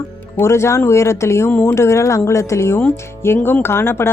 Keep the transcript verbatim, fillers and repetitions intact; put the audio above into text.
ஒரு ஜான் உயரத்திலையும் மூன்று விரல் அங்குலத்திலையும் எங்கும் காணப்படாத.